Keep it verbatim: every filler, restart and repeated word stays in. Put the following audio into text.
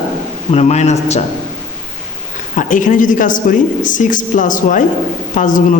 মানে মাইনাস চার। আর এখানে যদি কাজ করি, six plus Y, পাঁচ দুগুণ।